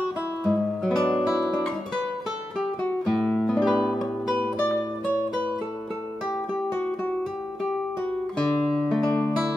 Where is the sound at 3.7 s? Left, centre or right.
Centre.